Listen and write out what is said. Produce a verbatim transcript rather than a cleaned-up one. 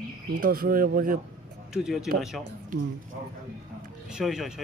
你到时候要不就这就要尽量消，嗯，消一消，消。